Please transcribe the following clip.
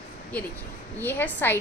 ये देखिए, ये है साइड।